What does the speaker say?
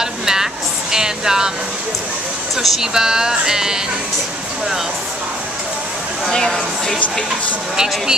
Of Macs and Toshiba and what else? HP. HP.